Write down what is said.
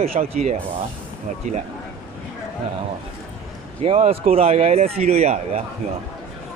လျှောက်ကြည့်တယ်ဟိုဟိုကြည့်လိုက်ဟိုဒီကစကူတာတွေလည်းစီးလို့ရတယ်ဗျာဟို။